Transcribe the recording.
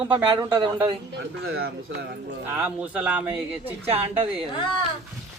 మేడ ఉంటది, ఉండదు. ఆ ముసలామె చిచ్చా అంటది.